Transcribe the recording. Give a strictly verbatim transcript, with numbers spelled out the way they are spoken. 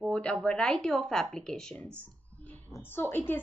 a variety of applications. So it is.